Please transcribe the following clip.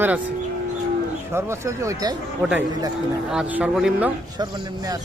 আছে? সর্বোচ্চ যে ওইটাই। ওটাই। 2 লাখ কিনা। আর সর্বনিম্ন? সর্বনিম্ন।